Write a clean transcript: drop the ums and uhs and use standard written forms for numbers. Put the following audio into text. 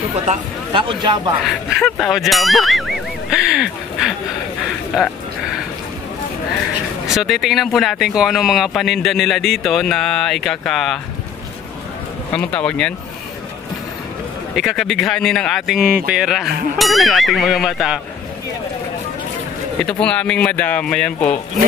Tao Java. Tao Java. So titingnan po natin kung anong mga paninda nila dito na anong tawag niyan? Ikakabighani ng ating pera, ng ating mga mata. Ito pong aming madam, ayan po.